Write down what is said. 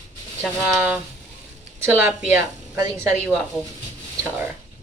Tsaka tilapia, kasing sariwa ko. Char.